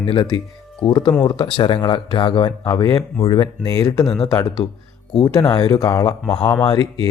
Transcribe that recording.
മുന്നിലെത്തി. കൂർത്ത മൂർത്ത ശരങ്ങളാൽ രാഘവൻ അവയെ മുഴുവൻ നേരിട്ട് നിന്ന് തടുത്തു. കൂറ്റനായൊരു കാള മഹാമാരി.